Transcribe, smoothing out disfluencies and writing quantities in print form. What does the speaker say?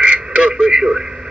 Что случилось?